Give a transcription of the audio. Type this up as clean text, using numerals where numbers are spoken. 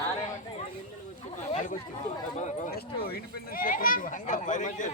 Next independence day కొంచెం.